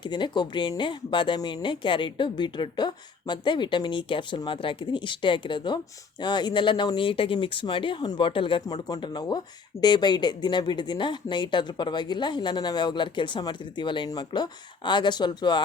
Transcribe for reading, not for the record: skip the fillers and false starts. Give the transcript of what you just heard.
ಹಾಕಿದ್ದೀನಿ. ಕೊಬ್ಬರಿ ಎಣ್ಣೆ, ಬಾದಾಮಿ ಎಣ್ಣೆ, ಕ್ಯಾರೆಟು, ಬೀಟ್ರೂಟು ಮತ್ತು vitamin E capsule ಮಾತ್ರ ಹಾಕಿದ್ದೀನಿ. ಇಷ್ಟೇ ಹಾಕಿರೋದು. ಇದನ್ನೆಲ್ಲ ನಾವು ನೀಟಾಗಿ ಮಿಕ್ಸ್ ಮಾಡಿ ಒಂದು ಬಾಟಲ್ಗೆ ಹಾಕಿ ಮಾಡ್ಕೊಂಡ್ರೆ ನಾವು day by day, ದಿನ ಬಿಡು ದಿನ, ನೈಟ್ ಆದರೂ ಪರವಾಗಿಲ್ಲ, ಇಲ್ಲಾಂದರೆ ನಾವು ಯಾವಾಗಲಾರು ಕೆಲಸ ಮಾಡ್ತಿರ್ತೀವಲ್ಲ ಹೆಣ್ಮಕ್ಳು, ಆಗ ಸ್ವಲ್ಪ.